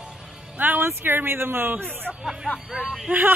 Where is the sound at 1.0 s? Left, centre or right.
Right.